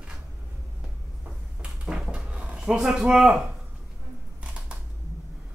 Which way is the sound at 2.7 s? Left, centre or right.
Centre.